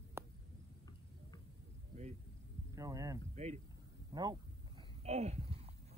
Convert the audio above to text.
Made it. Go in. Made it. Nope. Oh.